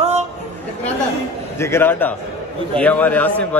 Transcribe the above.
जगराडा। ये हमारे आसिम।